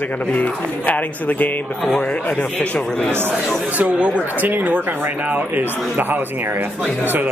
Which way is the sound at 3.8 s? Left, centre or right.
Right.